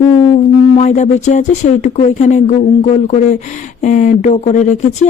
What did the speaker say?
ময়দা বেঁচে আছে সেইটুকু ওইখানে গোল করে ডো করে রেখেছি।